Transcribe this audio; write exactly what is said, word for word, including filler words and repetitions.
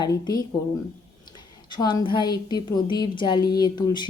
বাড়িতেই করুন। সন্ধ্যায় একটি প্রদীপ জ্বালিয়ে তুলসী।